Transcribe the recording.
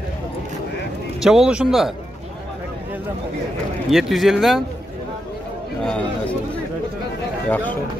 Necha bo'ldi shunda? 750 dan? Ha, yaxshi.